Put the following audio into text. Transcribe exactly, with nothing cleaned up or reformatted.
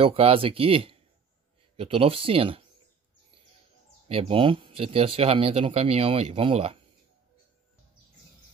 Meu caso aqui, eu tô na oficina. É bom você ter as ferramentas no caminhão aí. Vamos lá.